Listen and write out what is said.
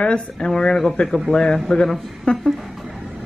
And we're gonna go pick up Leah. Look at him.